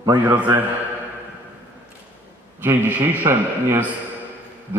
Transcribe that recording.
Moi drodzy, dzień dzisiejszy jest